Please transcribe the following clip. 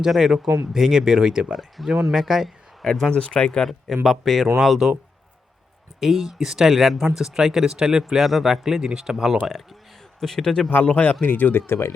যারা এরকম ভেঙে বের হইতে পারে, যেমন ম্যাকায় অ্যাডভান্স স্ট্রাইকার, এমবাপ্পে, রোনালদো, এই স্টাইলের অ্যাডভান্স স্ট্রাইকার স্টাইলের প্লেয়াররা রাখলে জিনিসটা ভালো হয় আর কি। তো সেটা যে ভালো হয় আপনি নিজেও দেখতে পাইলেন।